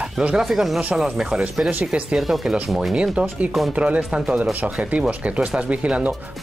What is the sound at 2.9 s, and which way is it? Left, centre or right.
Speech, right.